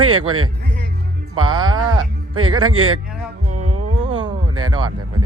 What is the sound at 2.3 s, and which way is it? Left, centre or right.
Speech, right.